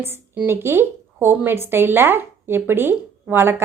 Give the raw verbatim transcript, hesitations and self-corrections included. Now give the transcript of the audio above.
இன்றைக்கி ஹோம்மேட் ஸ்டைலில் எப்படி வாழைக்காய்.